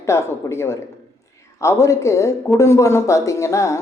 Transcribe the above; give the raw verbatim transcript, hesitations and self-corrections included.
ஆகக்கூடியவர். அவருக்கு குடும்பம்னு பார்த்தீங்கன்னா.